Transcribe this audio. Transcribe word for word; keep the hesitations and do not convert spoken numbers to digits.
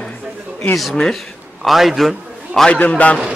İzmir, Aydın, Aydın'dan.